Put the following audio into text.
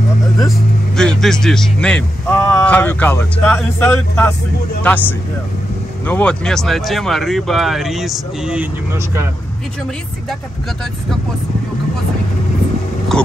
This? This dish, name. How you call it? Inside tasi. Тасы. Yeah. Ну вот, местная тема, рыба, рис и немножко. Причем рис всегда готовится с кокосом. У него кокосовый.